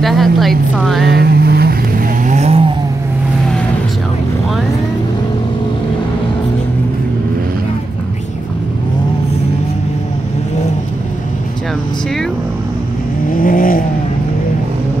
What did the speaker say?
The headlights on. Jump one. Jump two.